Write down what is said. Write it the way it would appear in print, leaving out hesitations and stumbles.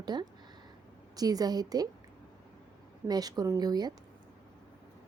चीज आहे ते मॅश करून घेऊयात.